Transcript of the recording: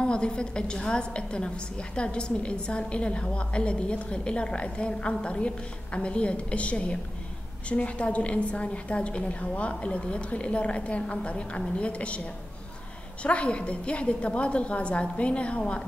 وظيفة الجهاز التنفسي؟ يحتاج جسم الإنسان إلى الهواء الذي يدخل إلى الرئتين عن طريق عملية الشهيق. شنو يحتاج الإنسان؟ يحتاج إلى الهواء الذي يدخل إلى الرئتين عن طريق عملية الشهيق. إيش راح يحدث؟ يحدث تبادل غازات بين هواء.